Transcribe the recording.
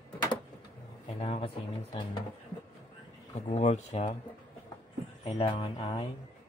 Kailangan kasi minsan nag-work siya. Kailangan ay